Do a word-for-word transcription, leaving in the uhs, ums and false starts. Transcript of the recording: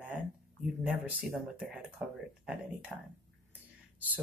Man, you'd never see them with their head covered at any time. So.